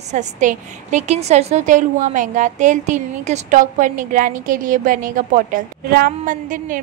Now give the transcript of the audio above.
सस्ते, लेकिन सरसों तेल हुआ महंगा। तेल तिलहनी के स्टॉक पर निगरानी के लिए बनेगा पोर्टल। राम मंदिर।